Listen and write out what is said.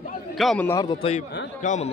كام النهارده طيب؟ كام؟